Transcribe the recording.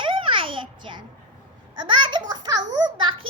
Emayecan. Badi bostavu baki.